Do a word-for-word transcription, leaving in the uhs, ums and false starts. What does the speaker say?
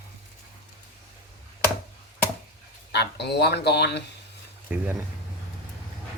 ตัดหัวมันก่อน เดือน